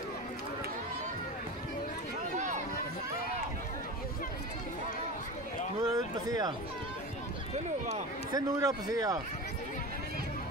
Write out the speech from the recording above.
Nora ut på sida. Se Nora! Se Nora på sida.